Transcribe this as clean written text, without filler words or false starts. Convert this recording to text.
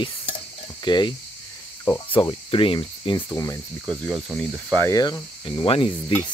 Okay. Oh, sorry, three instruments, because we also need a fire. And one is this.